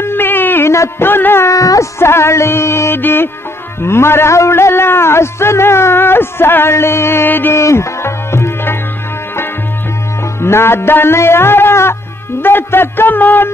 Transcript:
مینتونه ساړه دي، مراوړه لاسونه ساړه دي. نادان یارا درته کوم.